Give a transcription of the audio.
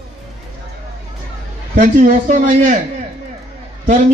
त्यांची व्यवस्था नाही आहे, तर मी.